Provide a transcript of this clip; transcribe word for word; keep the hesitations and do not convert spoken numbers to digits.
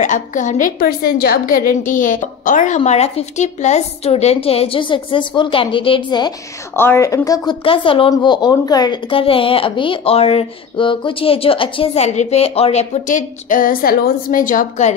आपका hundred percent job guarantee है। और हमारा fifty plus student है जो सक्सेसफुल कैंडिडेट्स है और उनका खुद का सैलून वो ओन कर कर रहे हैं अभी, और कुछ है जो अच्छे सैलरी पे और रेपुटेड सैलून्स में जॉब कर।